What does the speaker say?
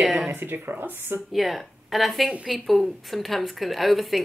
Get your message across. Yeah. And I think people sometimes can overthink.